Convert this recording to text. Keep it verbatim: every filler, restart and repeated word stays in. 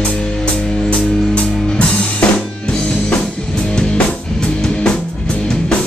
(no speech)